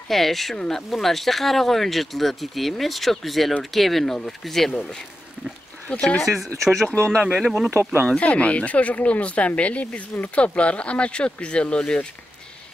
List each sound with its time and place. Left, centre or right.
0.1 s speech: centre
6.1 s speech: centre
6.9 s speech: left
7.7 s speech: right
8.2 s speech: left